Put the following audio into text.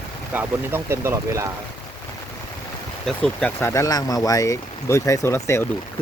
สระบนนี้ต้องเต็มตลอดเวลา จะสูบจากสระด้านล่างมาไว้ โดยใช้โซลาร์เซลล์ดูดขึ้น